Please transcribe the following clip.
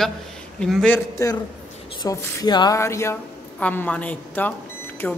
L'inverter soffia aria a manetta, perché